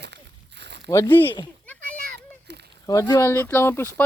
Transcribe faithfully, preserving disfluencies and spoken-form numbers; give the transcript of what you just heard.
Wadi. Wadi, maliit lang ang pispan.